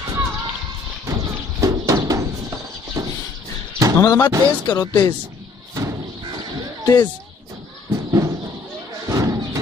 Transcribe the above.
मोहम्मद अहमद तेज करो, तेज तेज।